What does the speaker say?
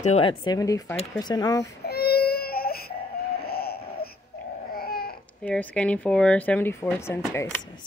Still at 75% off. They are scanning for 74 cents, guys.